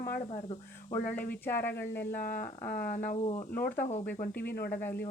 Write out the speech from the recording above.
ಮಾಡಬಾರ್ದು. ಒಳ್ಳೊಳ್ಳೆ ವಿಚಾರಗಳನ್ನೆಲ್ಲ ನಾವು ನೋಡ್ತಾ ಹೋಗಬೇಕು. ಒಂದು ಟಿವಿ ನೋಡೋದಾಗಲಿ.